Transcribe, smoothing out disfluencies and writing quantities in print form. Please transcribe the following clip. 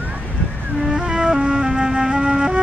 (no speech)